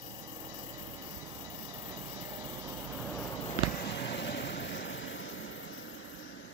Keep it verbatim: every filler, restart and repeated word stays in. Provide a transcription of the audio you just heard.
(no speech)